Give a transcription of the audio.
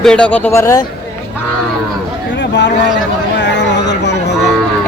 এটা কত পারে? 12,000, 11,000, 12,000।